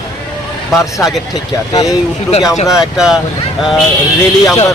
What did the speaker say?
বাড়ছে আগের থেকে। তো এই উদ্যোগে আমরা একটা র্যালি আমরা।